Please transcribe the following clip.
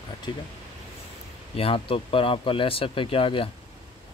ठीक है। यहाँ तो पर आपका लेस है क्या आ गया?